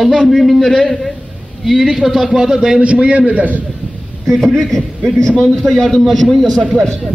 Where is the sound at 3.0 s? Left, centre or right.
Right.